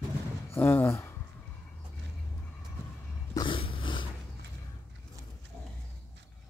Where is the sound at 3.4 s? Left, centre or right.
Left.